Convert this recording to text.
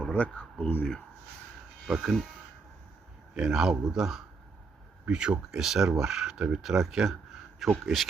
Olarak bulunuyor. Bakın, yani havluda birçok eser var. Tabi Trakya çok eski.